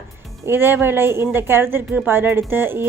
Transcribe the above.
இதேவேளை இந்த கருத்திற்கு பதிலளித்த.